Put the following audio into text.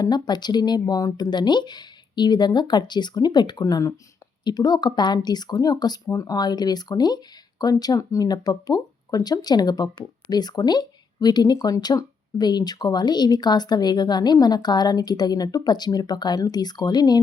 కన్నా పచ్చడినే బాగుంటుందని ఈ విధంగా కట్ చేసుకొని పెట్టుకున్నాను. ఇప్పుడు ఒక ప్యాన్ తీసుకొని ఒక స్పూన్ ఆయిల్ వేసుకొని కొంచెం మినపప్పు, కొంచెం శనగపప్పు వేసుకొని వీటిని కొంచెం వేయించుకోవాలి. ఇవి కాస్త వేగగానే మన కారానికి తగినట్టు పచ్చిమిరపకాయలను తీసుకోవాలి. నేను